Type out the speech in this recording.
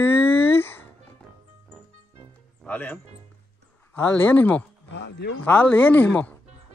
Valendo. Valendo, irmão. Valeu. Valendo, irmão.